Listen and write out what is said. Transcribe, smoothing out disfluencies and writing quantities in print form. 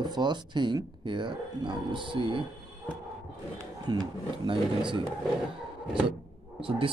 The first thing here, now you see, now you can see, so this.